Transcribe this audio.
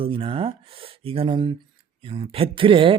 이나 이거는 베틀에.